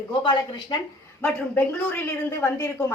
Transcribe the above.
கோபாலகிருஷ்ணன் மற்றும் பெங்களூரில் இருந்து வந்திருக்கும்.